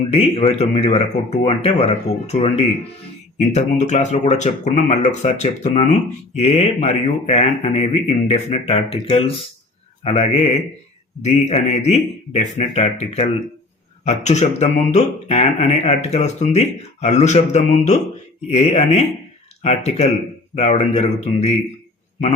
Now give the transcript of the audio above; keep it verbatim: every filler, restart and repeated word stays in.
నుండి ఇరవై తొమ్మిది వరకు. టు అంటే వరకు. చూడండి, ఇంతకుముందు క్లాస్లో కూడా చెప్పుకున్నా, మళ్ళీ ఒకసారి చెప్తున్నాను. ఏ మరియు యాన్ అనేవి ఇండెఫినెట్ ఆర్టికల్స్. అలాగే ది అనేది డెఫినెట్ ఆర్టికల్. అచ్చు శబ్దం ముందు యాన్ అనే ఆర్టికల్ వస్తుంది. హల్లు శబ్దం ముందు ఏ అనే ఆర్టికల్ రావడం జరుగుతుంది. మనం.